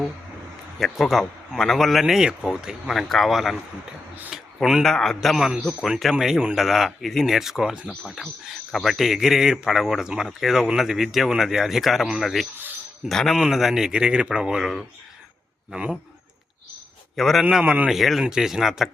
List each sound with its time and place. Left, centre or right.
0.8 s speech: centre
2.9 s speech: centre
17.2 s speech: centre
17.6 s speech: centre
17.9 s speech: centre